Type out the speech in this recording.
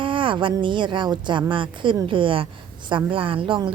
วันนี้เราจะมาขึ้นเรือสำราญล่อง